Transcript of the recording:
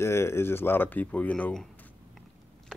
Yeah, it's just a lot of people, you know,